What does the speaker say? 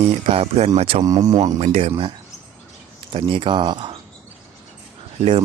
พาเพื่อนมาชมมะม่วงเหมือนเดิมฮะ ตอนนี้ก็ เริ่ม